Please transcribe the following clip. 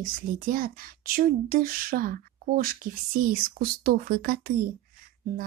Следят, чуть дыша, кошки все из кустов и коты.